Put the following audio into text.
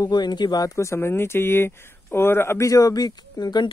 को इनकी बात को समझनी चाहिए। और अभी जो अभी।